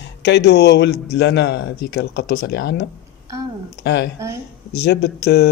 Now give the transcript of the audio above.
كايدو هو ولد لنا هذيك القطوسة اللي عندنا. اي. جابت.